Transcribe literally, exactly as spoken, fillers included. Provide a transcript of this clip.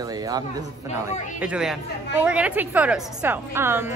Um, this is the finale. Hey, Julianne. Well, we're gonna take photos, so, um.